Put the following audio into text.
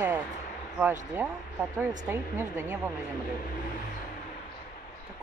Вождя, который стоит между небом и землей.